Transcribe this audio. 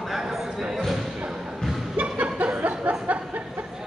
Translate to.